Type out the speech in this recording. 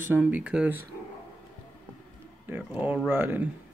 Some because they're all rotten.